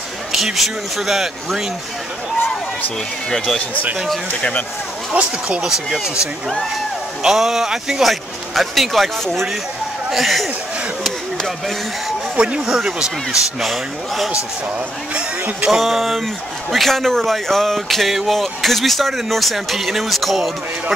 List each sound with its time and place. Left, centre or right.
0.3 s speech: centre
3.3 s speech: centre
5.1 s speech: right
5.6 s speech: centre
7.2 s speech: centre
12.4 s speech: right; by 14.3 s centre
15.1 s speech: right
15.7 s speech: centre